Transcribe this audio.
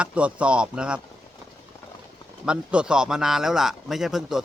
ตรวจสอบนะครับ มันตรวจสอบมานานแล้วล่ะ ไม่ใช่เพิ่งตรวจ